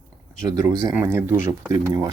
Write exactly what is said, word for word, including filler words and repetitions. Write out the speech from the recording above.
Отже, друзі, мені дуже потрібні ваші.